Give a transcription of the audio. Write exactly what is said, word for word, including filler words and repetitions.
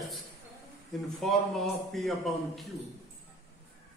In form of P upon Q.